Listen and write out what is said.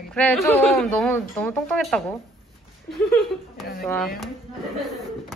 그래, 좀 너무 너무 똥똥했다고. 이런 좋아. 느낌.